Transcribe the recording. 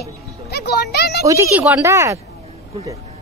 ওইটা কি গন্ডার? কোনটা?